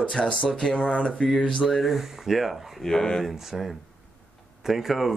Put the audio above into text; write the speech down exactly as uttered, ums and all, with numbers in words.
Tesla came around a few years later. Yeah, that would be Yeah. insane. Think of